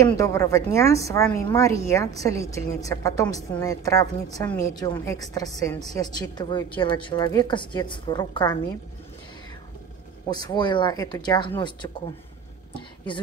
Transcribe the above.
Всем доброго дня, с вами Мария, целительница, потомственная травница, медиум, экстрасенс. Я считываю тело человека с детства руками, усвоила эту диагностику.